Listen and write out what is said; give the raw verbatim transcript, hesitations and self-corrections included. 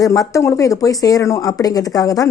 மற்றவங்களுக்கும் இது போய் சேரணும் அப்படிங்கிறதுக்காக தான்.